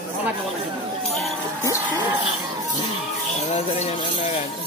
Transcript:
Alasannya anak-anak.